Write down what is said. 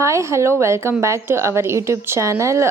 Hi, hello, welcome back to our YouTube channel.